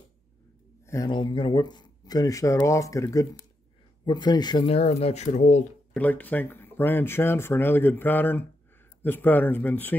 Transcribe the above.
And I'm going to whip finish that off, get a good whip finish in there, and that should hold. I'd like to thank Brian Shand for another good pattern. This pattern's been seen.